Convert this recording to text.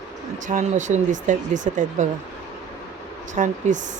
छान मशरूम दिसत आहेत बघा, छान पीस.